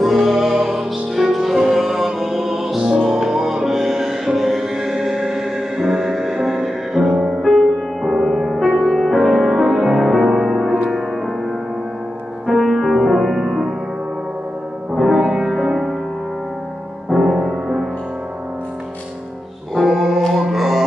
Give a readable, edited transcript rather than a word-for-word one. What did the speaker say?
Rest eternal sorely need. So.